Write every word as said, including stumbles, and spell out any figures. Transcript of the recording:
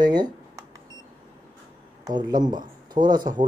और लंबा थोड़ा सा होल्ड।